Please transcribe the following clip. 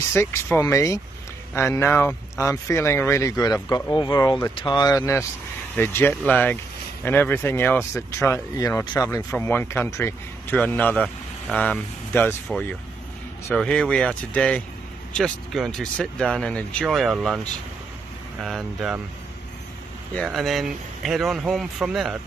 6 for me, and now I'm feeling really good. I've got over all the tiredness, the jet lag, and everything else that traveling from one country to another does for you. So here we are today, just going to sit down and enjoy our lunch, and yeah, and then head on home from there.